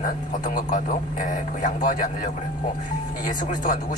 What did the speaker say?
어떤 것과도 양보하지 않으려고 그랬고, 이 예수 그리스도가 누구